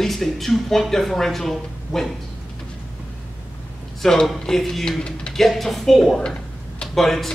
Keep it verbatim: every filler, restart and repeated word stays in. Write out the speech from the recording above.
Least a two-point differential wins. So if you get to four, but it's